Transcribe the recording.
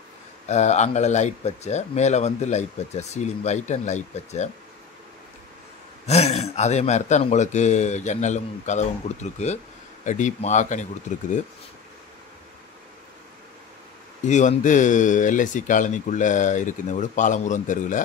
அங்கே லைட் பச்சை, மேலே வந்து லைட் பச்சை, ceiling white and light பச்சை. அதே மாதிரி தான் உங்களுக்கு ஜன்னலும் கதவும் கொடுத்துருக்கு. டீப் மாக்கணி கொடுத்துருக்குது. இது வந்து எல்ஐசி காலனிக்குள்ளே இருக்குது இந்த வீடு, பாலமுருகன் தெருவில்.